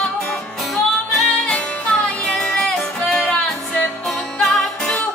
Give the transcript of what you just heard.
Come le fai e le speranze butta giù.